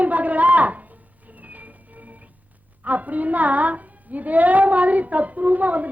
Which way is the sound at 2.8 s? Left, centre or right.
Right.